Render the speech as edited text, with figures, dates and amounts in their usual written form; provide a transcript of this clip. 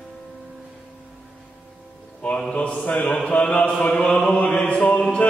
Quando sei lontana sogno all'orizzonte.